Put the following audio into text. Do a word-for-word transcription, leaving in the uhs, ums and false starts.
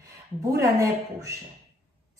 Bura ne puše.